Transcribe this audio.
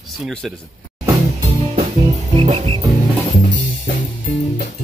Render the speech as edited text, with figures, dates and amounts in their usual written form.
Senior citizen.